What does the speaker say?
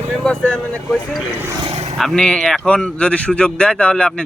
Member চেয়ারম্যানে কইছি। আপনি এখন যদি সুযোগ দেয় তাহলে আপনি।